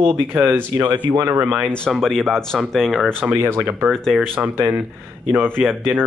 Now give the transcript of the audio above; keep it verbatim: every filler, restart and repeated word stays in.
Because, you know, if you want to remind somebody about something, or if somebody has like a birthday or something, you know, if you have dinner